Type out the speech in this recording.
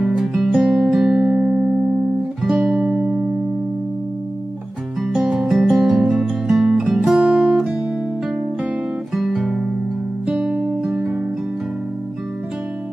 (no speech)